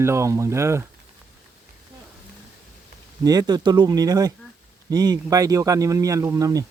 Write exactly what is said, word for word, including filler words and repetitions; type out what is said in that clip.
ลองเบิ่งเด้อ นี่ตัวตัวลุ่มนี่นะเฮ้ย นี่ใบเดียวกันนี่มันมีอันลุ่มน้ำนี่